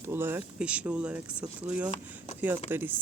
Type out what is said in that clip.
Olarak beşli olarak satılıyor. Fiyatları.